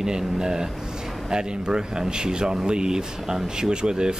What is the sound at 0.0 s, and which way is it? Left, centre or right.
Speech, right.